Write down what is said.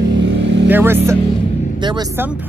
There was some